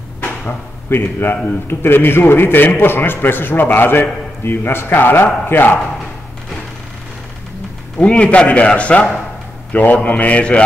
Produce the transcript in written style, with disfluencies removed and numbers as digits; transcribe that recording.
No? Quindi tutte le misure di tempo sono espresse sulla base di una scala che ha un'unità diversa, giorno, mese,